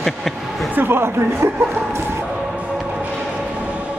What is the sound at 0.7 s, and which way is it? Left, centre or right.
Speech, right.